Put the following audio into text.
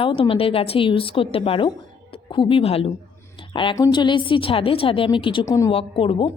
তোমাদের গাছে ইউজ করতে পারো, খুবই ভালো। আর এখন চলে এসেছি ছাদে। ছাদে আমি কিছুক্ষণ ওয়াক করব।